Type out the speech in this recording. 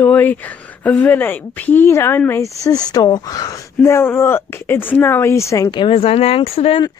Story of when I peed on my sister. Now look, it's not what you think. It was an accident.